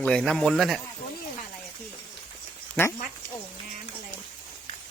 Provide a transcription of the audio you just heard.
เลยน้ำมนต์นั่นแหละ โอ้นี่อะไรอะพี่ นะ มัดโอ่งน้ำอะไร